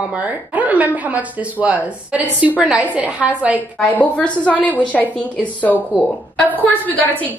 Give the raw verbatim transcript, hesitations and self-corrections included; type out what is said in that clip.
Walmart. I don't remember how much this was, but it's super nice and it has like Bible verses on it, which I think is so cool. Of course, we gotta take